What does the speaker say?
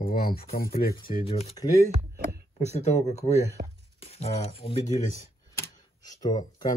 Вам в комплекте идет клей. После того, как вы убедились, что